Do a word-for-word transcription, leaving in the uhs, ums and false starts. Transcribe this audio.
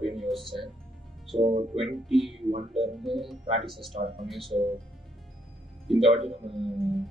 அப்படின்னு யோசித்தேன். So twenty ஒன்லேருந்து ப்ராக்டிஸை ஸ்டார்ட் பண்ணேன். ஸோ இந்த வாட்டி நம்ம.